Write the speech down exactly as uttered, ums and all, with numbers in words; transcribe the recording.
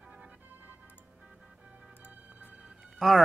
All